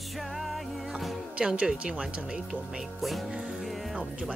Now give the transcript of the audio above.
好，这样就已经完成了一朵玫瑰。那我们就把。